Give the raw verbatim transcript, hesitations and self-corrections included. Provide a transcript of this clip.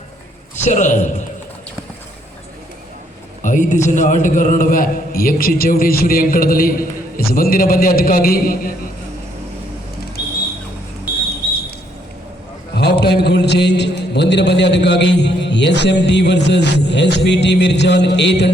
ಶರತ್. ಐದು ಜನ ಆಟಗಾರರ ನಡುವೆ ಯಕ್ಷಿ ಚೌಡೇಶ್ವರಿ ಅಂಕಣದಲ್ಲಿ. ಎಸ್, ಮುಂದಿನ ಪಂದ್ಯಾಟಕ್ಕಾಗಿ ಹಾಫ್ ಟೈಮ್ ಗೋಲ್ ಚೇಂಜ್. ಮುಂದಿನ ಪಂದ್ಯಾಟಕ್ಕಾಗಿ S M T versus S P T Mirjan A ತಂಡ.